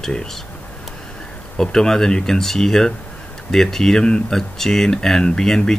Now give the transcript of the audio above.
Trades. Optimize, and you can see here the Ethereum chain and BNB.